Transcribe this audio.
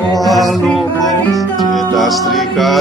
άλογο και τα στριχα.